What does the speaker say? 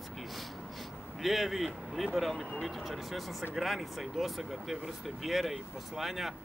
Lijevi, liberalni političari, svjestan sam granica i dosega te vrste vjere i poslanja.